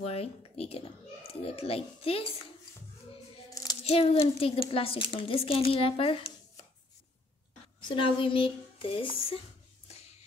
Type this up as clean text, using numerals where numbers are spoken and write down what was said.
Work. We're gonna do it like this. Here we're gonna take the plastic from this candy wrapper. So now we make this.